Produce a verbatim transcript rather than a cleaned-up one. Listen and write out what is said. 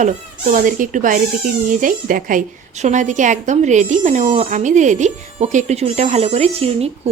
চলো তোমাদেরকে একটু বাইরের দিকে নিয়ে যাই, দেখাই। সোনার দিকে একদম রেডি, মানে ও আমি রেডি, ওকে একটু চুলটা ভালো করে চিরুনি।